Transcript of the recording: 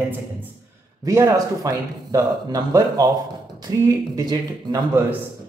10 seconds. We are asked to find the number of 3-digit numbers.